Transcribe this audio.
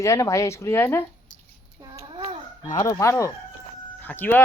যায় না ভাইয়া, স্কুলে যায় না? মারো মারো, ফাঁকিবা।